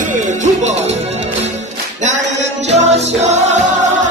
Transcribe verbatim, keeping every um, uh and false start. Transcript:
두 번. 나는 Diyos.